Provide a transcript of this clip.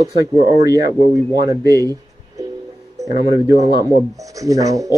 Looks like we're already at where we want to be. And I'm going to be doing a lot more, you know,